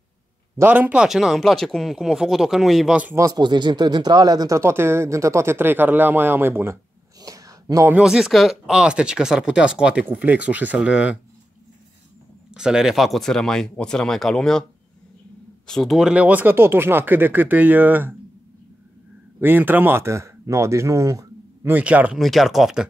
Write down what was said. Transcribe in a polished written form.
Dar îmi place, na, îmi place cum au făcut-o, că nu v-am spus, deci dintre alea, dintre toate trei care le am, aia mai bună. No, mi-au zis că astea, că s-ar putea scoate cu flexul și să le refac o țără mai ca lumea. Sudurile, o că totuși, na, cât de cât e întrămată. No, deci nu-i chiar coaptă.